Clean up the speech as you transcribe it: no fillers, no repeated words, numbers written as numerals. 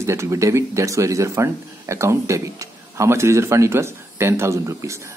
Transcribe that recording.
That will be debit. That's why reserve fund account debit. How much reserve fund it was? 10,000 rupees.